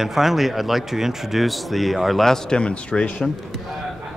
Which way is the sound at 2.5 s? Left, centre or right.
Left.